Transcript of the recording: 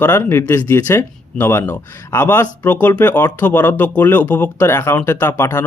করার নির্দেশ দিয়েছে নবান্ন। আবাস প্রকল্পে অর্থ বরাদ্দ করলে উপভোক্তার অ্যাকাউন্টে তা পাঠানো।